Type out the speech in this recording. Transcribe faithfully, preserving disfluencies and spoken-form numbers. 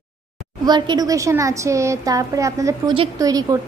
Work education আছে, তারপরে আপনাদের প্রজেক্ট তৈরি করতে।